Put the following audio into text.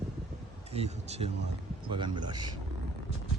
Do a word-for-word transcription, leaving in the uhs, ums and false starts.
এই হচ্ছে আমার বাগান বিলাস।